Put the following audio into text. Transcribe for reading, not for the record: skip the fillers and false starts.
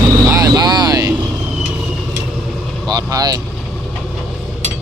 ไปไป ปลอดภัย